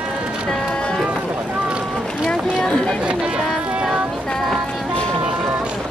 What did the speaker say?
안녕하세요. 감사합니다.